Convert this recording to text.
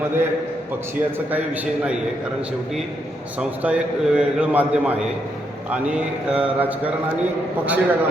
मध्ये पक्षीयाचा काही विषय नाही आहे, कारण शेवटी संस्था एक वेगळं माध्यम आहे आणि राजकारण आणि पक्ष वेगळा.